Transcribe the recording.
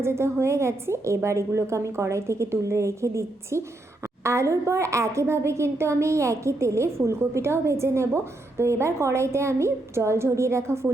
ভাজা হয়ে গেছে, এবার এগুলোকে আমি কড়াই থেকে তুলে রেখে দিচ্ছি। আলুর পর একইভাবে কিন্তু আমি এই একই তেলে ফুলকপিটাও ভেজে নেব। তো এবার কড়াইতে আমি জল ঝরিয়ে রাখা ফুল।